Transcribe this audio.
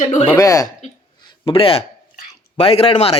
बब्या, बबड्या, bike ride मारा.